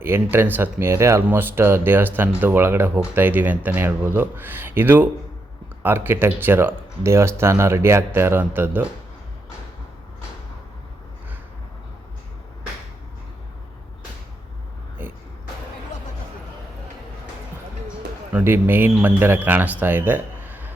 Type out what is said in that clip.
Entrance ಆತ್ಮೀಯರೇ. Almost ದೇವಸ್ಥಾನದ ಒಳಗಡೆ ಹೋಗ್ತಾ ಇದ್ದೀವಿ ಅಂತಲೇ ಹೇಳ್ಬೋದು. ಇದು ಆರ್ಕಿಟೆಕ್ಚರ್, ದೇವಸ್ಥಾನ ರೆಡಿ ಆಗ್ತಾ ಇರೋವಂಥದ್ದು. ನೋಡಿ, ಮೇಯ್ನ್ ಮಂದಿರ ಕಾಣಿಸ್ತಾ ಇದೆ.